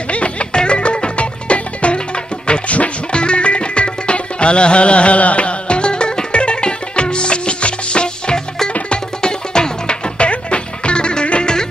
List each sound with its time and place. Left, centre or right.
0.1 s music: left
10.1 s music: left